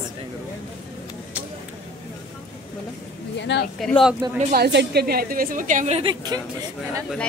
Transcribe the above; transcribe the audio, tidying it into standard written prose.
बोलो भैया ना ब्लॉग में अपने बाल सेट करने आए थे, वैसे वो कैमरा देख के।